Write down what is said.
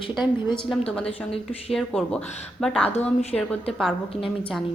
সেটা আমি ভেবেছিলাম তোমাদের সঙ্গে একটু শেয়ার করব, বাট আদৌ আমি শেয়ার করতে পারবো কিনা আমি জানি।